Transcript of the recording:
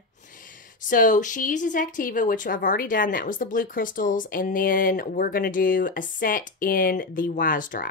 So she uses Activa, which I've already done. That was the blue crystals. And then we're going to do a set in the Wise Dry.